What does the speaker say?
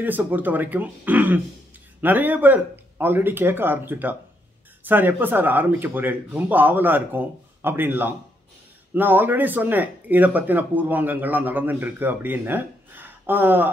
சீரீஸை பொறுத்த வரைக்கும் நிறைய பேர் ஆல்ரெடி கேட்க ஆரம்பிச்சுட்டா, சார் எப்போ சார் ஆரம்பிக்க போகிறேன், ரொம்ப ஆவலாக இருக்கும் அப்படின்லாம். நான் ஆல்ரெடி சொன்னேன் இதை பற்றின பூர்வாங்கங்கள்லாம் நடந்துட்டுருக்கு அப்படின்னு.